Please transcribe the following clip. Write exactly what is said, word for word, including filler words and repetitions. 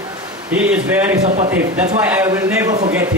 He is very supportive. That's why I will never forget him.